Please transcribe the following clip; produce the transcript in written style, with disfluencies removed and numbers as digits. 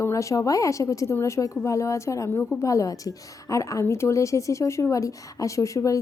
তোমরা সবাই? আশা করছি তোমরা সবাই খুব ভালো আছো আর আমিও খুব ভালো আছি। আর আমি চলে এসেছি শ্বশুরবাড়ি। আর শ্বশুরবাড়ি।